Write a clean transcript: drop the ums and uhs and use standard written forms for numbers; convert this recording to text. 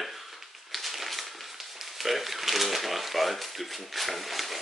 Bag where I buy different kind of.